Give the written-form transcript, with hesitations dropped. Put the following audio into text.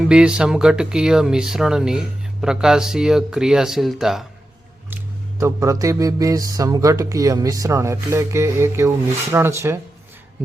સમઘટકીય મિશ્રણની પ્રકાશીય ક્રિયાશીલતા. તો પ્રતિબિંબિત સમઘટકીય મિશ્રણ એટલે કે એક એવું મિશ્રણ છે.